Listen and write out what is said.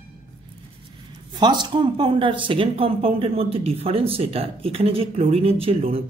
first compound আর second কম্পাউন্ডের মধ্যে difference এটা, এখানে যে ক্লোরিনের যে লোন